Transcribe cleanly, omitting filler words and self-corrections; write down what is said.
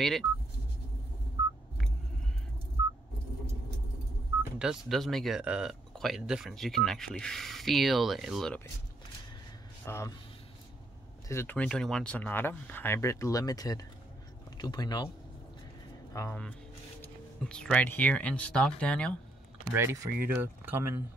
It does make a quite a difference. You can actually feel it a little bit. This is a 2021 Sonata Hybrid Limited 2.0. It's right here in stock, Daniel, ready for you to come and